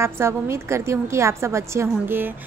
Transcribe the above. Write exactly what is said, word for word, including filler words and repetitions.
आप सब? उम्मीद करती हूँ कि आप सब अच्छे होंगे।